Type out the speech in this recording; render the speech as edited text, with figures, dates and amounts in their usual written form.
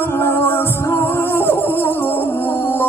رسول الله.